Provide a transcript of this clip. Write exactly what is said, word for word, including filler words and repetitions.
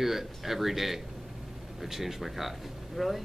Do it every day. I change my cock. Really?